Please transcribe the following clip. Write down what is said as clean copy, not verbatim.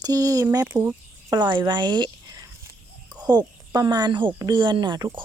ที่แม่ปุ๊ปล่อยไว้ ประมาณ 6 เดือนน่ะทุก